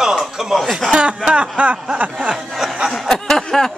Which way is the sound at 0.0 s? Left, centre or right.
Centre.